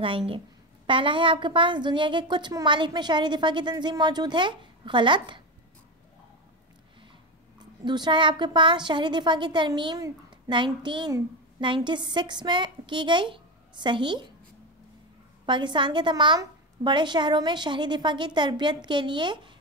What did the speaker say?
लगाएंगे। पहला है आपके पास, दुनिया के कुछ ममालिक में शहरी दिफा की तंजीम मौजूद है, गलत। दूसरा है आपके पास, शहरी दिफा की तरमीम 1996 में की गई, सही। पाकिस्तान के तमाम बड़े शहरों में शहरी दिफा की तरबियत के लिए।